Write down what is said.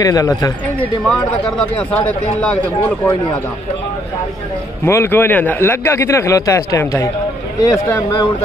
करेंदा लता? इनकी डिमांड तो करदा पिया 3.5 लाख ते मुल कोई नहीं आदा। मोल कोई नहीं आंदा। लग्गा कितना खलोता है इस टाइम ताई? इस टाइम मैं हुण।